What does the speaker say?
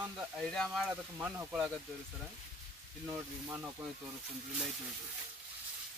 ಒಂದು ಐಡಿಯಾ ಮಾಡಿ ಅದಕ್ಕೆ ಮಣ್ಣು ಹಾಕೊಳಕತ್ತೀವಿ ರೀ ಸರ. ಇಲ್ಲಿ ನೋಡ್ರಿ, ಮಣ್ಣು ಹಾಕೊಂಡು ತೋರಿಸ್ತೇನೆ ರೀ. ಇಲ್ಲಿ ಐತಿ ನೋಡ್ರಿ.